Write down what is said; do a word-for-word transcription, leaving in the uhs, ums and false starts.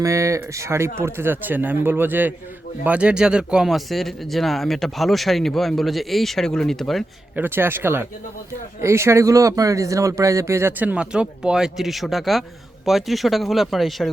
শাড়ি পরতে যাচ্ছেন, আমি বলবো যে বাজেট যাদের কম আছে, যে না আমি একটা ভালো শাড়ি নিব, আমি বলবো যে এই শাড়িগুলো নিতে পারেন। এটা হচ্ছে অ্যাশ কালার। এই শাড়িগুলো আপনারা রিজনেবল প্রাইসে পেয়ে যাচ্ছেন মাত্র পঁয়ত্রিশশো টাকা। পঁয়ত্রিশশো টাকা হলে আপনারা এই শাড়ি।